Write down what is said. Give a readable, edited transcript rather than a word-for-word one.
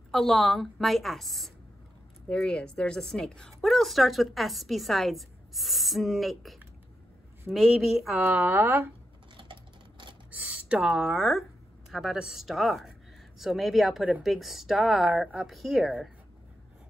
Along my S. There he is. There's a snake. What else starts with S besides snake? Maybe a star. How about a star? So maybe I'll put a big star up here.